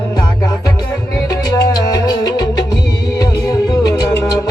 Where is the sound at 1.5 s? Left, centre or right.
Left.